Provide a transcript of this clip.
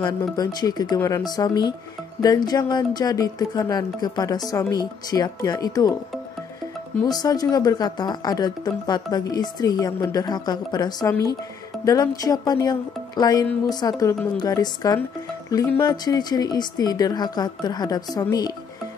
Membenci kegemaran suami dan jangan jadi tekanan kepada suami, ciapnya itu. Musa juga berkata ada tempat bagi isteri yang menderhaka kepada suami. Dalam ciapan yang lain, Musa turut menggariskan 5 ciri-ciri isteri derhaka terhadap suami.